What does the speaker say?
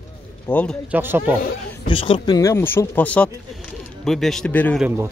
Болду, жакшы сатып ал. 140 миңге ушул Passat B5ти берип берем деп.